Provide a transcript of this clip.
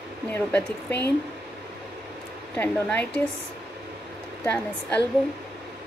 Neuropathic pain, tendonitis, tennis elbow.